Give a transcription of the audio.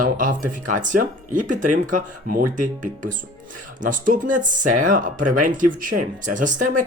Аутентифікація і підтримка мультипідпису. Наступне — це Preventive Chain. Це система,